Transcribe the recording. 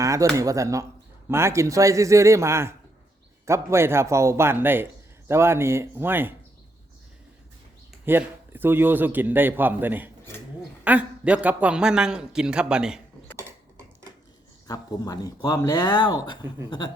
ตัวนี้ว่าซั่นเนาะหมากินซอยซื่อๆเด้หมา กับไว้ถ้าเฝ้าบ้านได้ แต่ว่านี่ห้วย เฮ็ดสู่อยู่สู่กินได้พร้อมตัวนี้ อ่ะเดี๋ยวกลับกล้องมานั่งกินครับบัดนี้ ครับผมบัดนี้พร้อมแล้ว